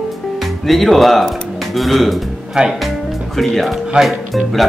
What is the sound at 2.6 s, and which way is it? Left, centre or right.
Speech, centre.